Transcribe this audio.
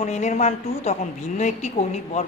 N এর মান 2 তখন ভিন্ন একটি কৌণিক ভর।